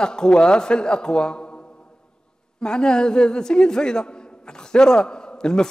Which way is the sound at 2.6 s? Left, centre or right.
Centre.